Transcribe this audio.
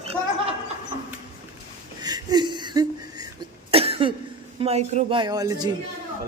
Microbiology.